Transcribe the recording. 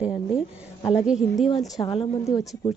అండి. అలాగే హిందీ వాళ్ళు చాలామంది వచ్చి.